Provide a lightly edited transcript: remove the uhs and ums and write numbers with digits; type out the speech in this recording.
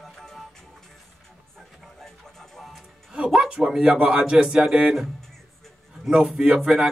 Watch what mi a go address ya then. No fake friend a